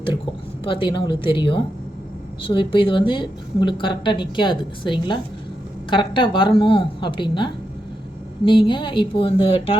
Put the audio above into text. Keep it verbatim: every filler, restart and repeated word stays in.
இருக்கும். பார்த்தீங்கன்னா உங்களுக்கு தெரியும். ஸோ இப்போ இது வந்து உங்களுக்கு கரெக்டாக நிற்காது, சரிங்களா? கரெக்டாக வரணும் அப்படின்னா நீங்கள் இப்போது இந்த.